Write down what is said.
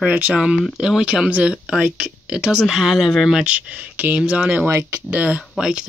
Which it only comes with, like, it doesn't have that very much games on it, like the